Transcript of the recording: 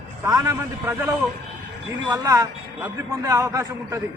చాలా మంది ప్రజలు దీనివల్ల లబ్ధి పొందే అవకాశం ఉంటుంది.